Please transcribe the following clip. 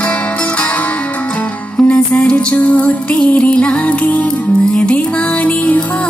नजर जो तेरी लागी मैं दीवानी हो।